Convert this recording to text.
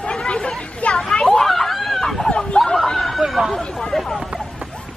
脚抬起来。会吗？